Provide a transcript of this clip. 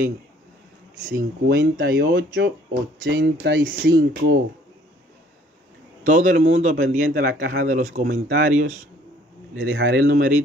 5885. Todo el mundo pendiente a la caja de los comentarios. Le dejaré el numerito.